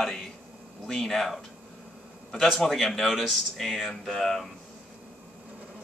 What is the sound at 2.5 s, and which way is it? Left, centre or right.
Speech, centre.